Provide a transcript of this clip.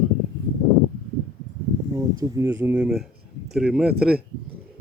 Ну, тут між ними 3 метри.